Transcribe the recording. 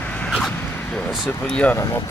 Io Cipriana,